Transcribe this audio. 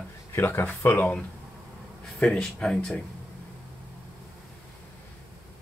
If you like, a full-on finished painting.